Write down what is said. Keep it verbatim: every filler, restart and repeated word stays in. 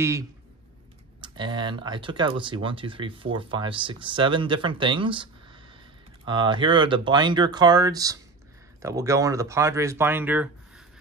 And I took out, let's see, one, two, three, four, five, six, seven different things. Uh, here are the binder cards that will go into the Padres binder.